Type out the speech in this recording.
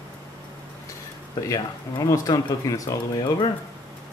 But yeah, we're almost done poking this all the way over.